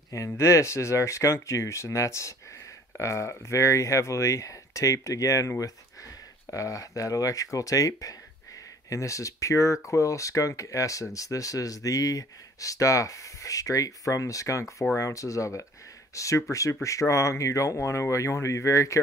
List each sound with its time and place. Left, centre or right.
0.3 s speech: left
6.5 s speech: left